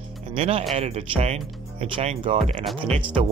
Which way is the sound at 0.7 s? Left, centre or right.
Right.